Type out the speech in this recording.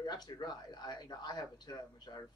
You're absolutely right. I have a term which I refer